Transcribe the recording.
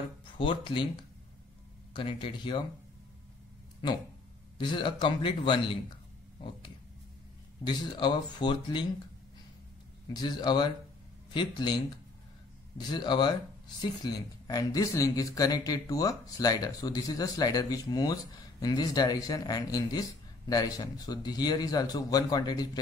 Fourth link connected here. No, this is a complete one link. Okay, this is our fourth link, this is our fifth link, this is our sixth link, and this link is connected to a slider. So this is a slider which moves in this direction and in this direction. So here is also one contact is